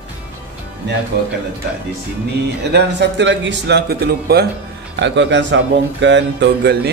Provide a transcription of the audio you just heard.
Ni aku akan letak di sini. Dan satu lagi sebelum aku terlupa, aku akan sambungkan toggle ni.